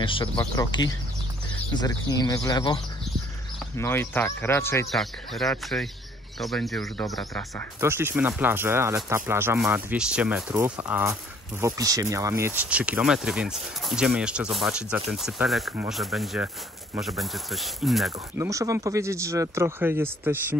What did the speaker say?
Jeszcze dwa kroki. Zerknijmy w lewo. No i tak, raczej to będzie już dobra trasa. Doszliśmy na plażę, ale ta plaża ma 200 metrów, a w opisie miała mieć 3 km, więc idziemy jeszcze zobaczyć za ten cypelek, może będzie coś innego. No muszę wam powiedzieć, że trochę jesteśmy